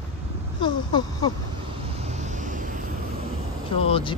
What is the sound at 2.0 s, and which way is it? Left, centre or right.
Vehicle, right.